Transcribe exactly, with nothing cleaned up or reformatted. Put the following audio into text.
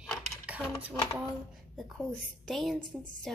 It comes with all the cool stands and stuff.